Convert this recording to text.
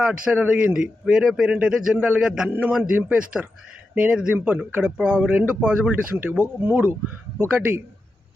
అటు సైడ్ అడిగింది. వేరే పేరెంట్ అయితే జనరల్గా దన్నుమని దింపేస్తారు. నేనైతే దింపను. ఇక్కడ రెండు పాసిబిలిటీస్ ఉంటాయి, మూడు. ఒకటి.